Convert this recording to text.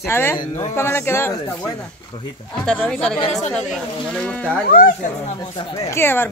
A ver, ¿cómo le quedó? Está buena. Rojita. Está rojita le quedó. No le gusta algo, dice, está fea. Qué barbaridad.